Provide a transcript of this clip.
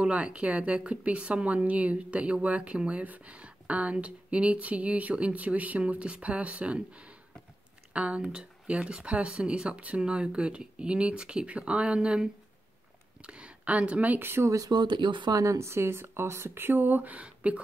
Like, yeah, there could be someone new that you're working with, and you need to use your intuition with this person. And yeah, this person is up to no good. You need to keep your eye on them and make sure as well that your finances are secure, because